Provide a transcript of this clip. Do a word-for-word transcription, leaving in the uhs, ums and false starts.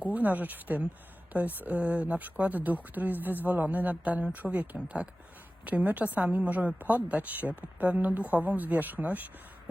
Główna rzecz w tym to jest y, na przykład duch, który jest wyzwolony nad danym człowiekiem, tak? Czyli my czasami możemy poddać się pod pewną duchową zwierzchność.